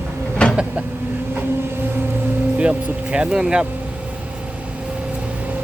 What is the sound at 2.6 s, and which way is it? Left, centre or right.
Speech, right.